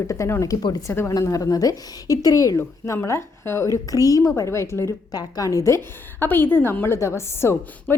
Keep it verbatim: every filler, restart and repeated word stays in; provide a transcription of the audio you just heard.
വീട്ടിൽ തന്നെ ഉണക്കി പൊടിച്ചത് വേണമെന്ന് പറയുന്നത്. ഇത്രയേ ഉള്ളൂ. നമ്മളെ ഒരു ക്രീം പരുവായിട്ടുള്ളൊരു പാക്കാണിത്. അപ്പോൾ ഇത് നമ്മൾ ദിവസവും ഒരു